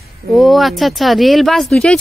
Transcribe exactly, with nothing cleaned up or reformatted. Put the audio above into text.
ও আচ্ছা আচ্ছা, rail bus দুইটাই।